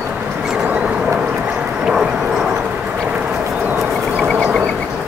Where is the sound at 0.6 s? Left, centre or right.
Right.